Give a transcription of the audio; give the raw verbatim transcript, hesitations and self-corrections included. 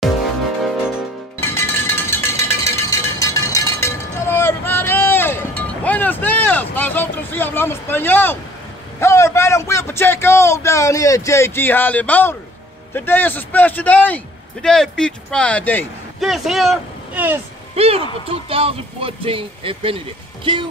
Hello, everybody. Buenos dias. Nosotros sí hablamos español. Hello, everybody. I'm Will Pacheco down here at J G Holley Motors. Today is a special day. Today is Future Friday. This here is beautiful two thousand fourteen Infiniti Q.